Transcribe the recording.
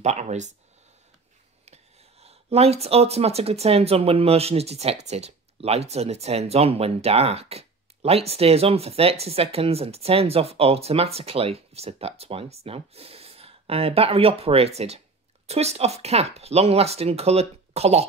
Batteries. Light automatically turns on when motion is detected. Light only turns on when dark. Light stays on for 30 seconds and turns off automatically. I've said that twice now. Battery operated. Twist off cap. Long-lasting colour.